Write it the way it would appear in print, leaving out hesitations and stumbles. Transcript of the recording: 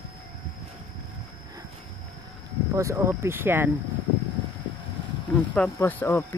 Post office yan. Yung post office.